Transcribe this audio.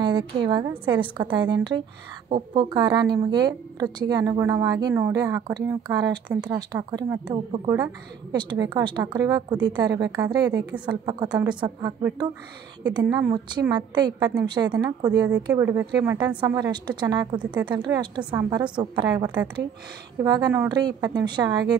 ಇದಕ್ಕೆ ಇವಾಗ ಸೇರಿಸ್ಕೊತಾ ಇದ್ದೀನಿ ರೀ. ಉಪ್ಪು ಖಾರ ನಿಮಗೆ ರುಚಿಗೆ ಅನುಗುಣವಾಗಿ ನೋಡಿ ಹಾಕೋರಿ. ನೀವು ಖಾರ ಎಷ್ಟು ತಿಂತೀರ ಅಷ್ಟು ಹಾಕೋರಿ, ಮತ್ತು ಉಪ್ಪು ಕೂಡ ಎಷ್ಟು ಬೇಕೋ ಅಷ್ಟು ಹಾಕೋರಿ. ಇವಾಗ ಕುದೀತಾ ಇರಬೇಕಾದ್ರೆ ಇದಕ್ಕೆ ಸ್ವಲ್ಪ ಕೊತ್ತಂಬರಿ ಸೊಪ್ಪು ಹಾಕಿಬಿಟ್ಟು ಇದನ್ನು ಮುಚ್ಚಿ ಮತ್ತೆ 20 ನಿಮಿಷ ಇದನ್ನು ಕುದಿಯೋದಕ್ಕೆ ಬಿಡಬೇಕ್ರಿ. ಮಟನ್ ಸಾಂಬಾರು ಎಷ್ಟು ಚೆನ್ನಾಗಿ ಕುದಿತೈತಲ್ರಿ ಅಷ್ಟು ಸಾಂಬಾರು ಸೂಪರಾಗಿ ಬರ್ತೈತೆ ರೀ. ಇವಾಗ ನೋಡಿರಿ 20 ನಿಮಿಷ ಆಗೈತೆ.